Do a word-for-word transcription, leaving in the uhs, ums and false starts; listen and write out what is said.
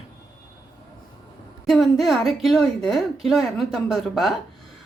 இது வந்து அரை கிலோ, இது கிலோ இரநூத்தம்பது ரூபாய்.